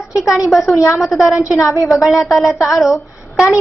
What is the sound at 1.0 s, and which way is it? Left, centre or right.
Speech, centre.